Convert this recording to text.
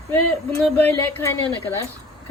Ve bunu böyle kaynayana kadar.